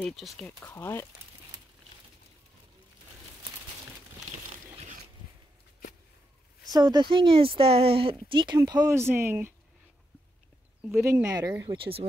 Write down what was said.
They just get caught. So the thing is that decomposing living matter, which is what